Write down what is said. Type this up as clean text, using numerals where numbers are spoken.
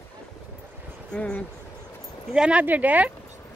Is another there?